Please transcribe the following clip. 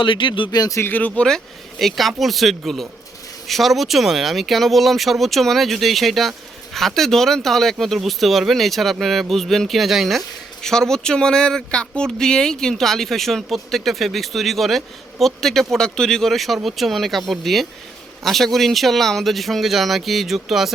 কোয়ালিটির দুপিয়ান সিল্কের উপরে এই কাপড় সেটগুলো সর্বোচ্চ মানের। আমি কেন বললাম সর্বোচ্চ মানের, যদি এই শাড়িটা হাতে ধরেন তাহলে একমাত্র বুঝতে পারবেন, এছাড়া আপনারা বুঝবেন কিনা জানি না। সর্বোচ্চ মানের কাপড় দিয়েই কিন্তু আলী ফ্যাশন প্রত্যেকটা ফেব্রিক্স তৈরি করে, প্রত্যেকটা প্রোডাক্ট তৈরি করে সর্বোচ্চ মানের কাপড় দিয়ে। আশা করি ইনশাল্লাহ আমাদের সঙ্গে যারা নাকি যুক্ত আছে।